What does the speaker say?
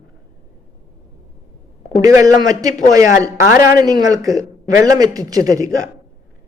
കുടിവെള്ളം വറ്റിപ്പോയാൽ ആരാണ് നിങ്ങൾക്ക് വെള്ളം എത്തിച്ചു തരിക?